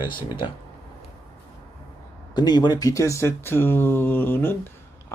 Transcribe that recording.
했습니다. 근데 이번에 BTS 세트는